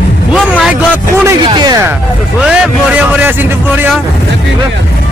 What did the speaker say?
Oh my God, কোন এইকেইটা? ঐ বঢ়িয়া বঢ়িয়া, চিন্তু বঢ়িয়া।